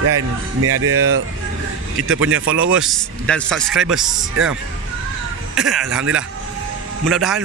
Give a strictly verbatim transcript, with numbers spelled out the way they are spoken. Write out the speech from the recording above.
Kan, ni ada kita punya followers dan subscribers ya. Alhamdulillah. Mudah-mudahan.